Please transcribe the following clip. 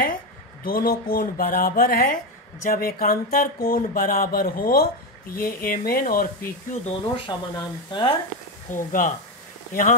है, दोनों कोण बराबर है। जब एकांतर कोण बराबर हो तो ये MN और PQ दोनों समानांतर होगा। यहाँ।